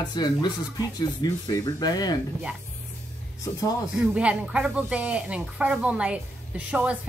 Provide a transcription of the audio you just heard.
Mrs. Peach's new favorite band. Yes. So tell us. We had an incredible day, an incredible night. The show was